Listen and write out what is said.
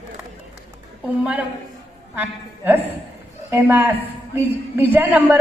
ઉંમર 5 10, એમાં બીજા નંબર.